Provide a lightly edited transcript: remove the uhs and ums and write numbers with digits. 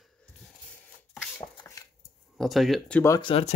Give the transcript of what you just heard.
I'll take it. $2 out of 10.